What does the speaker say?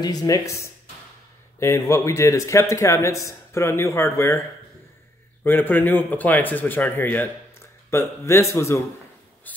Mix. And what we did is kept the cabinets, put on new hardware. We're gonna put in new appliances, which aren't here yet. But this was a